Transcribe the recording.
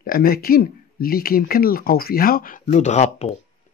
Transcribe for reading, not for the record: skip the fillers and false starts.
الأماكن اللي كيمكن نلقاو فيها le drapeau.